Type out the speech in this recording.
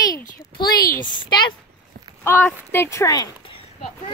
Please step off the train.